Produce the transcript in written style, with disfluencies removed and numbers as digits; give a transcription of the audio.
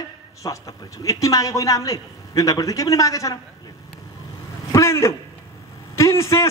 स्वास्थ्य परीक्षण। यति मागेको होइन हामीले, योभन्दा बढी केही पनि मागेको छैन। प्लेन देऊ। 300।